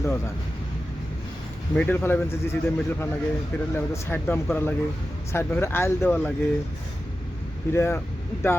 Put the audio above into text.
দেওয়া যায় না। মেটেল ফেলাবেন, জিসি দিয়ে মেটেল ফেলা লাগে, ফিরে সাইড বাম করা লাগে, সাইড বাম ফিরে আইল দেওয়া লাগে, ফিরে।